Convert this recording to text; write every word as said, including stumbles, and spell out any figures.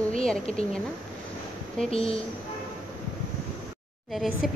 தூவி இறக்கிட்டிங்கன்னா ரெடி. இந்த ரெசிபி.